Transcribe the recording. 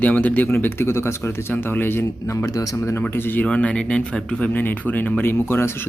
যদি আমাদের দিয়ে কোনো ব্যক্তিগত কাজ করাতে চান তাহলে এই যে নাম্বার দেওয়া আছে, আমাদের নাম্বারটি হচ্ছে 01989525984। এই নাম্বারে ইমো করা আছে।